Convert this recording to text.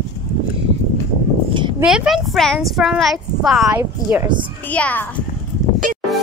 We've been friends for like 5 years. Yeah.